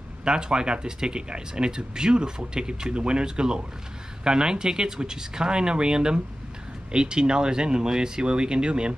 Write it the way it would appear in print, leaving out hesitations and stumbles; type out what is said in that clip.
That's why I got this ticket, guys. And it's a beautiful ticket to the winners galore. Got 9 tickets, which is kind of random. $18 in, and we're going to see what we can do, man.